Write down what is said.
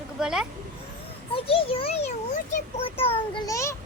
இருக்கு போல. ஐயோ, என் ஊசி போட்டாங்களே.